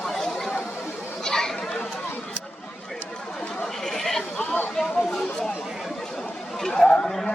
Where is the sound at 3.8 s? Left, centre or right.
Centre.